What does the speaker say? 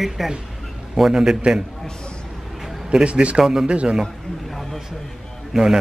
10. 110. Yes. There is discount on this or no? Yeah, but No, not.